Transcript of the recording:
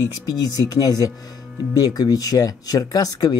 Экспедиции князя Бековича Черкасского.